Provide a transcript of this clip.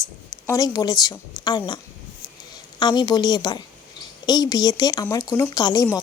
অনেক বলেছ, আর না। আমি বলি এবার, এই বিয়েতে আমার কোনো কালেই মত।